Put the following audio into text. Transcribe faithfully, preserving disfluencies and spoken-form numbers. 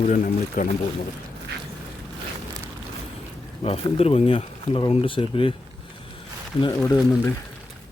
നമ്മൾ കാണാൻ പോകുന്നത്. ആ, എന്തൊരു ഭംഗിയാണ്, നല്ല റൗണ്ട് ഷേപ്പിൽ. പിന്നെ ഇവിടെ വന്നിട്ടുണ്ട്.